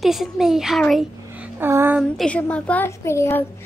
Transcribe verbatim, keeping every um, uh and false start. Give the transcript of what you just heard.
This is me, Harry. Um, this is my first video.